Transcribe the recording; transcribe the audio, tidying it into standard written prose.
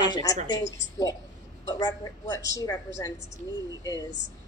I think what she represents to me is